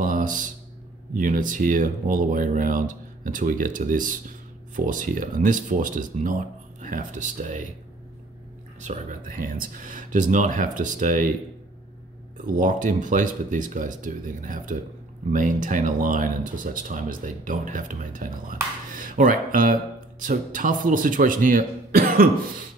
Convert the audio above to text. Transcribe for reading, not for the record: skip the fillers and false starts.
Class units here all the way around until we get to this force here. And this force does not have to stay, sorry about the hands, does not have to stay locked in place, but these guys do. They're going to have to maintain a line until such time as they don't have to maintain a line. All right, so tough little situation here.